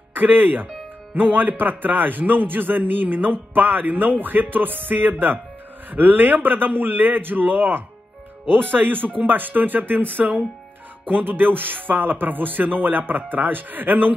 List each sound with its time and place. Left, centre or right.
0.1 s speech: right